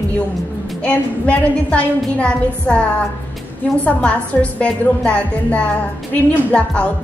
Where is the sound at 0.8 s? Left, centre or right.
Centre.